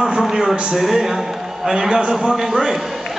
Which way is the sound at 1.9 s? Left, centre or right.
Right.